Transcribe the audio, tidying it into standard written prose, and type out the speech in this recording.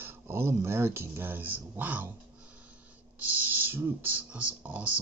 All American, guys. Wow. Shoot, that's awesome.